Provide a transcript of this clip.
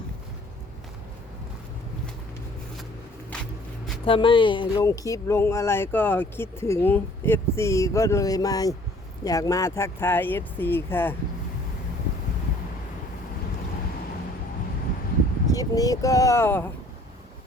ถ้าไม่ลงคลิปลงอะไรก็คิดถึง FC ก็เลยมาอยากมาทักทาย FC ค่ะ คลิปนี้ก็